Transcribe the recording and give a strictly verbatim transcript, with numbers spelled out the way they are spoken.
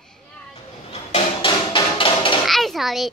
I saw it.